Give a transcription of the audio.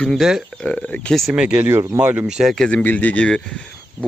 Günde kesime geliyor. Malum işte herkesin bildiği gibi.